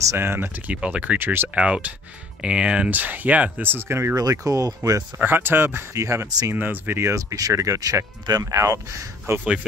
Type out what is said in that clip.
In to keep all the creatures out. And yeah, this is going to be really cool with our hot tub. If you haven't seen those videos, be sure to go check them out. Hopefully.